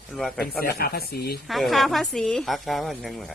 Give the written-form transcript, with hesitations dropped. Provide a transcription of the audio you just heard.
มันว่ากัน เป็นเสียค่าภาษี หักค่าภาษี หักค่ามันยังล่ะ